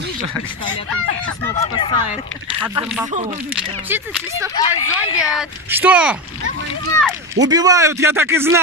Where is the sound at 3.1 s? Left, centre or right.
Centre.